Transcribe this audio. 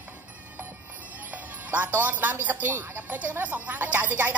បាទតស្ដាំពីសុធី ครับเคยเจอมาแล้วสองครั้ง អាចៅសៃ។